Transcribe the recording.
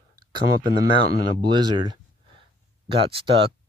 Come up in the mountain in a blizzard. Got stuck.